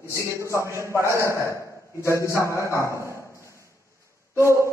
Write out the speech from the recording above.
इसीलिए तो समेशन पढ़ा जाता है कि जल्दी से हमारा काम हो जाए। तो।